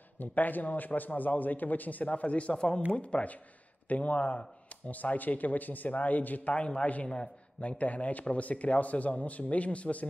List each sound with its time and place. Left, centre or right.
0.2 s a man's voice: left
6.6 s a man's voice: left